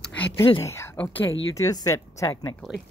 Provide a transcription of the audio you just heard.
Hi, Pelea. Okay, you do sit technically.